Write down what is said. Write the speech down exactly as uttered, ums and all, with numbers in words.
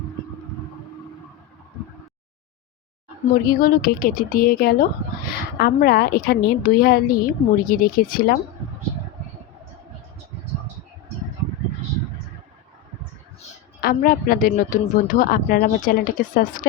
মুরগিগুলোকে কেটে দিয়ে গেল। আমরা এখানে দুই হালি মুরগি রেখেছিলাম। আমরা আপনাদের নতুন বন্ধু, আপনারা আমার চ্যানেলটাকে সাবস্ক্রাইব।